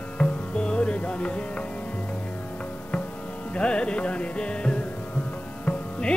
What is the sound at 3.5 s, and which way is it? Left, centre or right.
Music, centre.